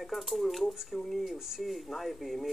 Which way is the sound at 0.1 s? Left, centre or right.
Centre.